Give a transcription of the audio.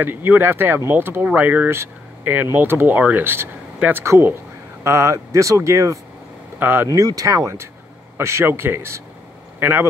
You would have to have multiple writers and multiple artists. That's cool. This will give new talent a showcase. And I would